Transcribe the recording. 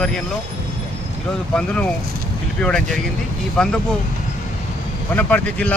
ఆధ్వర్యంలో ఈరోజు బంద్ను పిలిపివ్వడం జరిగింది. ఈ బంద్కు వనపర్తి జిల్లా.